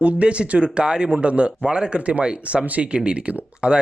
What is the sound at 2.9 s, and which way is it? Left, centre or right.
Speech, right.